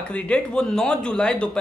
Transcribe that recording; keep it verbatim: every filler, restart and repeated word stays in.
आखिरी डेट वो नौ जुलाई दोपहर।